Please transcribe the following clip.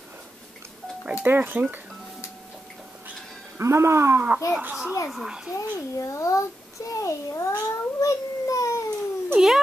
Right there, I think. Mama! Yeah, she has a J-O, J-O window. Yeah.